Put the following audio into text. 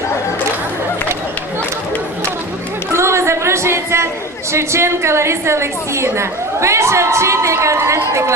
Слово запрошується Шевченка Лариса Олексіївна, перша вчителька 11 класу.